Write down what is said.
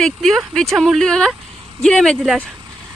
Bekliyor ve çamurluyorlar. Giremediler.